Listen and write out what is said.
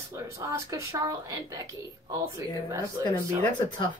Wrestlers, Asuka, Charlotte, and Becky. All three good wrestlers. That's a tough